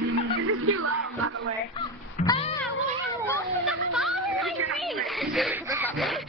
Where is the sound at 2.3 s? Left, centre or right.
Left.